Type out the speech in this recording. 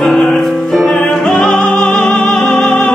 Earth am I.